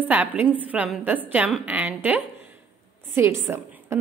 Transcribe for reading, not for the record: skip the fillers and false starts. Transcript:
Saplings from the stem and seeds. അപ്പം